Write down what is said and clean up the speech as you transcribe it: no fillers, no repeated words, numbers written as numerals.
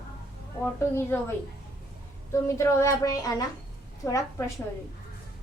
પોર્ટુગીઝો ભાઈ. તો મિત્રો, હવે આપણે આના થોડાક પ્રશ્નો જોઈએ.